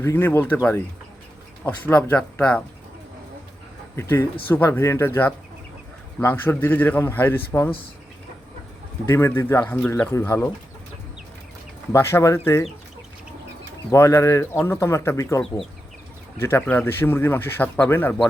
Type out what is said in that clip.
নির্বিঘ্নে বলতে পারি অস্ট্রালর্প জাতটা একটি সুপার ভেরিয়েন্টের জাত। মাংসের দিকে যেরকম হাই রেসপন্স, ডিমের দিক দিয়ে আলহামদুলিল্লাহ খুবই ভালো। বাসা বাড়িতে ব্রয়লারের অন্যতম একটা বিকল্প, যেটা আপনারা দেশি মুরগির মাংসের স্বাদ পাবেন আর।